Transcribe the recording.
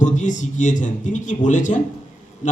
দিয়ে শিখিয়েছেন। তিনি কি বলেছেন?